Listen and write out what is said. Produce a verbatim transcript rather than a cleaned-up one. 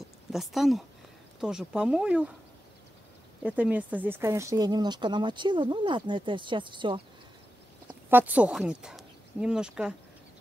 Достану, тоже помою. Это место здесь, конечно, я немножко намочила. Ну ладно, это сейчас все подсохнет. Немножко.